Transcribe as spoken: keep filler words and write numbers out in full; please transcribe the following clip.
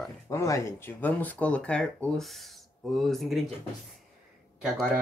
Vamos lá, gente. Vamos colocar os, os ingredientes. Que agora.